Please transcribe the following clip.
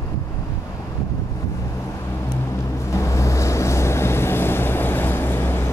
(no speech)